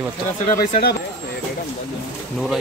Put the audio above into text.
150.